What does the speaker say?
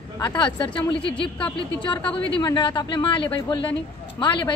आता हत्सरच्या मुलीची जीप कापली, तिच्यावर का विधिमंडळात आपल्या महालेबाई बोलल्या नाही? महालेबाई.